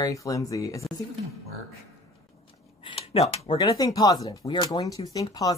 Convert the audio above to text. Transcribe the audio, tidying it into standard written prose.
Very flimsy. Is this even gonna work? No, we're gonna think positive. We are going to think positive.